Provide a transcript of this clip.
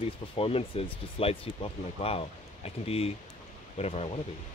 These performances just lights people up and like, wow, I can be whatever I want to be.